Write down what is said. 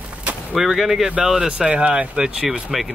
We were gonna get Bella to say hi, but she was making